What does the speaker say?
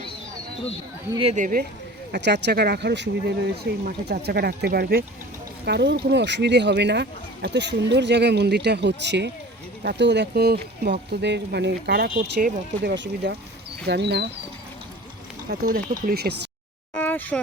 পুরো ঘিরে দেবে। আর চার চাকা রাখারও সুবিধে রয়েছে, এই মাঠে চার চাকা রাখতে পারবে, কারোর কোনো অসুবিধে হবে না। এত সুন্দর জায়গায় মন্দিরটা হচ্ছে, তাতেও দেখো ভক্তদের মানে কারা করছে ভক্তদের অসুবিধা জানি না, তাতেও দেখো পুলিশ এসছে। আর।